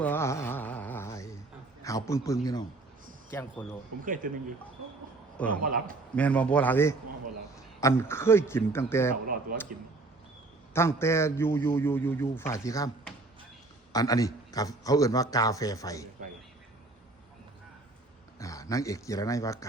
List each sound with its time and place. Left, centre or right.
0.0 s a sound: centre
1.8 s a man's voice: centre
4.0 s a man's voice: right
5.6 s a man's voice: right
6.1 s a man's voice: centre
9.2 s speech: right
10.8 s a man's voice: centre
18.3 s speech: centre